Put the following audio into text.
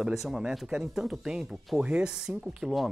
Estabelecer uma meta, eu quero em tanto tempo correr 5 km.